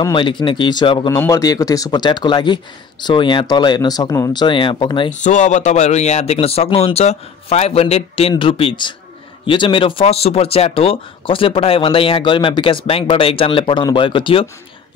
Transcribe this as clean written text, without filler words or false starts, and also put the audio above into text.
मैले किनकि सेवाको नम्बर दिएको थिएँ सुपर च्याटको लागि। सो यहाँ तल हेर्न सक्नुहुन्छ, यहाँ पक्नै। सो अब तपाईँहरू यहाँ देख्न सक्नुहुन्छ 510 रुपिज। यो चाहिँ मेरो first super chat हो। कसले पठायो भन्दा यहाँ गरिमा विकास ब्याङ्कबाट एकजनाले पठाउनु भएको थियो।